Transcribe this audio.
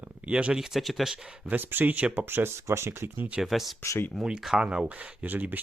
Jeżeli chcecie też, wesprzyjcie poprzez właśnie kliknijcie wesprzyj mój kanał, jeżeli byście